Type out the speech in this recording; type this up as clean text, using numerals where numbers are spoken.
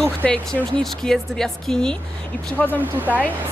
Duch tej księżniczki jest w jaskini i przychodzą tutaj.